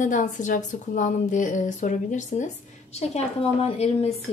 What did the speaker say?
Neden sıcak su kullandım diye sorabilirsiniz. Şeker tamamen erimesi